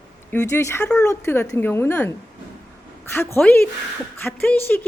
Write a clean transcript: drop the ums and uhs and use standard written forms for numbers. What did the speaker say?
유즈 샤를로트 같은 경우는 거의 같은 시기.